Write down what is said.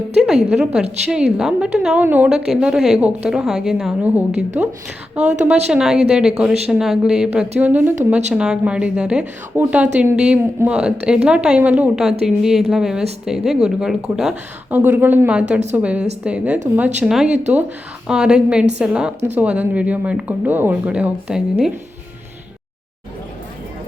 ಗೊತ್ತಿಲ್ಲ, ಎಲ್ಲರೂ ಪರಿಚಯ ಇಲ್ಲ. ಬಟ್ ನಾವು ನೋಡೋಕೆ ಎಲ್ಲರೂ ಹೇಗೆ ಹೋಗ್ತಾರೋ ಹಾಗೆ ನಾನು ಹೋಗಿದ್ದು. ತುಂಬ ಚೆನ್ನಾಗಿದೆ ಡೆಕೋರೇಷನ್ ಆಗಲಿ, ಪ್ರತಿಯೊಂದೂ ತುಂಬ ಚೆನ್ನಾಗಿ ಮಾಡಿದ್ದಾರೆ. ಊಟ ತಿಂಡಿ ಎಲ್ಲ ಟೈಮಲ್ಲೂ ಊಟ ತಿಂಡಿ ಎಲ್ಲ ವ್ಯವಸ್ಥೆ ಇದೆ. ಗುರುಗಳು ಕೂಡ, ಗುರುಗಳನ್ನ ಮಾತಾಡಿಸೋ ವ್ಯವಸ್ಥೆ ಇದೆ. ತುಂಬ ಚೆನ್ನಾಗಿತ್ತು ಅರೇಂಜ್ಮೆಂಟ್ಸ್ ಎಲ್ಲ. ಸೊ ಅದೊಂದು ವಿಡಿಯೋ ಮಾಡಿಕೊಂಡು ಒಳಗಡೆ ಹೋಗ್ತಾಯಿದ್ದೀನಿ.